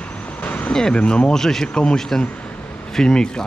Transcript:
Nie wiem, no może się komuś ten filmik.